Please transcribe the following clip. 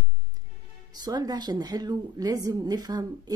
السؤال ده عشان نحله لازم نفهم.